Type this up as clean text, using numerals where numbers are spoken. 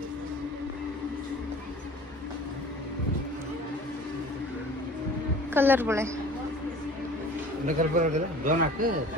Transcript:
Colour बोले. दोन.